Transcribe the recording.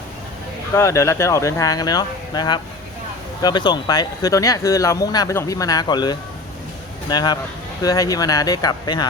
ก็เดี๋ยวเราจะออกเดินทางกันเลยเนาะนะครับ ก็ไปส่งไปคือตอนเนี้ยคือเรามุ่งหน้าไปส่งพี่มานาก่อนเลย นะครับ เพื่อให้พี่มานาได้กลับไปหา